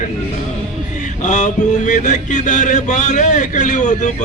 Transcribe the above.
ಆ ಭೂಮಿ ದಕ್ಕಿದರೆ ಬಾರೆ ಕಳಿಯುವುದು.